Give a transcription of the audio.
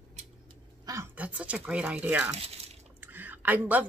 Oh, that's such a great idea. I love